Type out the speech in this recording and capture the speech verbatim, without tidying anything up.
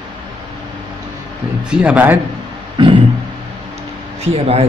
طيب في ابعاد في ابعاد.